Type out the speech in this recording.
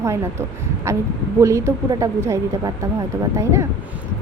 হয় না তো, আমি বলেই তো পুরোটা বুঝাই দিতে পারতাম হয়তো বা, তাই না?